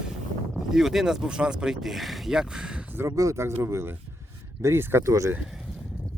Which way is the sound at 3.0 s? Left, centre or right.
Right.